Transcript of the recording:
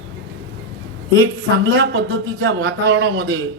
एक चांगल्या पद्धतीच्या वातावरणामध्ये.